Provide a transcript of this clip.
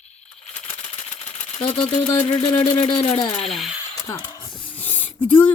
Tamam. Videoyu.